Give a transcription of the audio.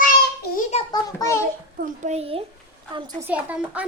इथं पंप आहे, पंप आहे आमचं शेता.